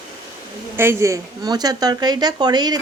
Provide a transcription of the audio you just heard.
এই যে মোচার তরকারিটা করেই।